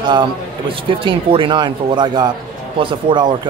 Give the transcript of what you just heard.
It was $15.49 for what I got, plus a $4 Coke.